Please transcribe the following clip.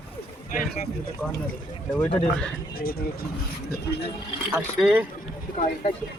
Akshay.